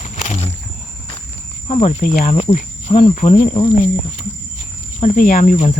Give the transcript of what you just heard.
เขาบ่ได้พยายามอุ้ยเพราะมันผลกันโอ้ยแม่นอยู่ดอก มันพยายามอยู่บน